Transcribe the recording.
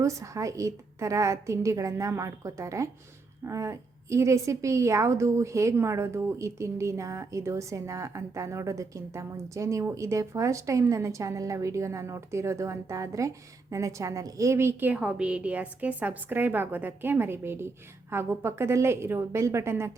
ಸಹ ಈ ಥರ ತಿಂಡಿಗಳನ್ನು ಮಾಡ್ಕೋತಾರೆ. ಈ ರೆಸಿಪಿ ಯಾವುದು, ಹೇಗೆ ಮಾಡೋದು ಈ ತಿಂಡಿನ, ಈ ದೋಸೆನ ಅಂತ ನೋಡೋದಕ್ಕಿಂತ ಮುಂಚೆ ನೀವು ಇದೇ ಫಸ್ಟ್ ಟೈಮ್ ನನ್ನ ಚಾನಲ್ನ ವೀಡಿಯೋನ ನೋಡ್ತಿರೋದು ಅಂತ ಆದರೆ ನನ್ನ channel AVK hobby ಐಡಿಯಾಸ್ಗೆ subscribe ಆಗೋದಕ್ಕೆ ಮರಿಬೇಡಿ. ಹಾಗೂ ಪಕ್ಕದಲ್ಲೇ ಇರೋ ಬೆಲ್ ಬಟನ್ನ.